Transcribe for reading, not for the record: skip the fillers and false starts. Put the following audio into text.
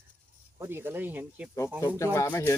พอดีก็เลยเห็นคลิปของ ตบจังหวะมาเห็น